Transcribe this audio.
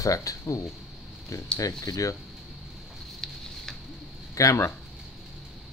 Perfect. Ooh. Hey, could you... Camera.